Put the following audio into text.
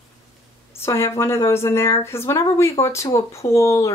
So I have one of those in there because whenever we go to a pool